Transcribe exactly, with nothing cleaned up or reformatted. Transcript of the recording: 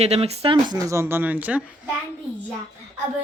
Şey demek ister misiniz ondan önce? Ben diyeceğim. Abone.